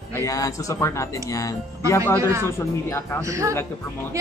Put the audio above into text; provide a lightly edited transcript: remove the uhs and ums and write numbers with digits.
Ayan, so support natin yan. Do you have other social media accounts that you would like to promote?